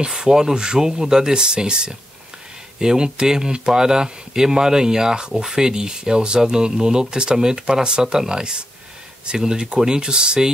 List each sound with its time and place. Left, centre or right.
0.0 s speech: right